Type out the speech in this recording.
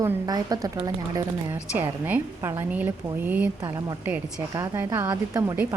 ഉണ്ടായപ്പോൾ തൊട്ടുള്ള ഞങ്ങളുടെ ഒരു നേർച്ചയായിരുന്നേ, പളനിയിൽ പോയി തല മൊട്ടയടിച്ചേക്കാം. അതായത് ആദ്യത്തെ മുടി.